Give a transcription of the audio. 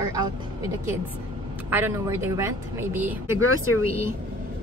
Are out with the kids. I don't know where they went. Maybe the grocery.